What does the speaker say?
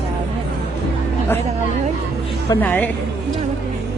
ดาวเนี่ย ไม่ดาวเลย คนไหน